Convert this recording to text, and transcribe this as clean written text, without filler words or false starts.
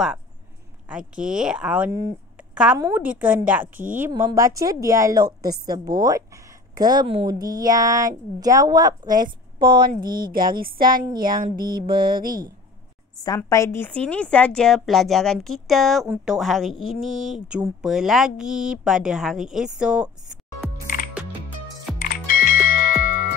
Okey, kamu dikehendaki membaca dialog tersebut, kemudian jawab respon di garisan yang diberi. Sampai di sini saja pelajaran kita untuk hari ini. Jumpa lagi pada hari esok.